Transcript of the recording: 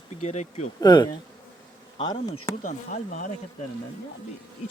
Bir gerek yok. Evet. Niye? Arının şuradan hal ve hareketlerinden ya bir.